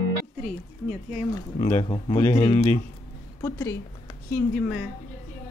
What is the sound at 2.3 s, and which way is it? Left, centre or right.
Speech, left.